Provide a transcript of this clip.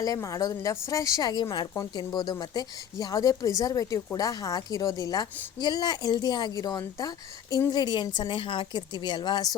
ಮಾಡೋದ್ರಿಂದ ಫ್ರೆಶ್ ಆಗಿ ಮಾಡ್ಕೊಂಡು ತಿನ್ಬೋದು ಮತ್ತು ಯಾವುದೇ ಪ್ರಿಸರ್ವೇಟಿವ್ ಕೂಡ ಹಾಕಿರೋದಿಲ್ಲ. ಎಲ್ಲ ಹೆಲ್ದಿ ಆಗಿರೋವಂಥ ಇಂಗ್ರೀಡಿಯೆಂಟ್ಸನ್ನೇ ಹಾಕಿರ್ತೀವಿ ಅಲ್ವಾ. ಸೊ.